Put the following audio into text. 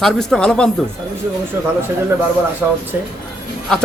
সার্ভিসটা ভালো পান তো? সার্ভিস অবশ্যই ভালো, সেজন্য বারবার আসা হচ্ছে। আচ্ছা।